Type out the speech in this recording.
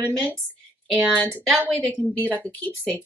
Ornaments, and that way they can be like a keepsake.